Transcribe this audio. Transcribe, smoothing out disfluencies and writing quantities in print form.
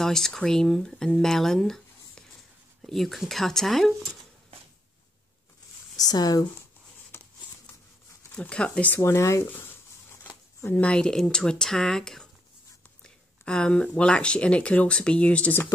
Ice cream and melon that you can cut out. So I cut this one out and made it into a tag. Well, actually, and it could also be used as a